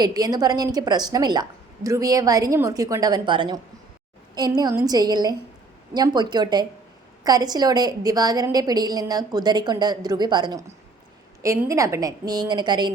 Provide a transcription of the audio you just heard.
കെട്ടിയെന്ന് പറഞ്ഞ് എനിക്ക് പ്രശ്നമില്ല, ധ്രുവിയെ വരിഞ്ഞു മുറുക്കിക്കൊണ്ടവൻ പറഞ്ഞു. എന്നെ ഒന്നും ചെയ്യല്ലേ, ഞാൻ പൊയ്ക്കോട്ടെ, കരച്ചിലോടെ ദിവാകരന്റെ പിടിയിൽ നിന്ന് കുതറിക്കൊണ്ട് ധ്രുവി പറഞ്ഞു. എന്തിനാ പെണ്ണെ നീ ഇങ്ങനെ കരയുന്നത്?